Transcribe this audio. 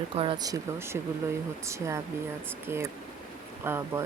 করা ছিল, সেগুলোই হচ্ছে আমি আজকে।